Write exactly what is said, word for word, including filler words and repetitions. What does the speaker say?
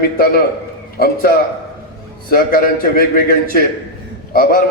निमित्तानं आमचा सहकाऱ्यांचे वेगवेगळ्यांचे आभार.